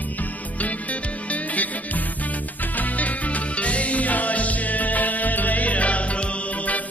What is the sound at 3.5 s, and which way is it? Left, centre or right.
Music, left.